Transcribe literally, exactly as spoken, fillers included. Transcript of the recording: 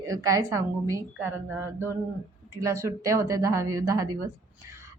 काय सांगू मी, कारण दोन तिला सुट्ट्या होत्या दहा दहा दिवस.